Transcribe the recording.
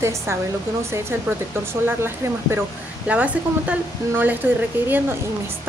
Ustedes saben lo que uno se echa, el protector solar, las cremas, pero la base como tal no la estoy requiriendo y me está